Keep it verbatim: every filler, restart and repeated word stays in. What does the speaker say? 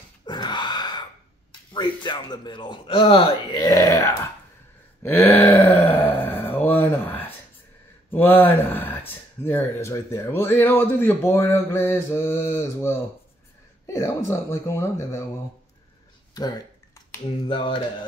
Right down the middle. Oh, yeah. Yeah. Why not? Why not? There it is right there. Well, you know, I'll do the arboreal glaze as well. Hey, that one's not like going on there that well. All right. That.